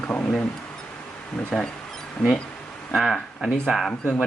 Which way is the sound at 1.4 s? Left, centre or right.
Centre.